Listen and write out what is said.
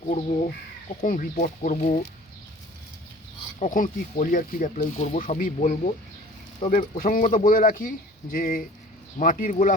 করব, কখন রিপোর্ট করব, কখন কি foliar feed apply করব, সবই বলবো। তবে প্রসঙ্গত বলে রাখি যে মাটির গোলা।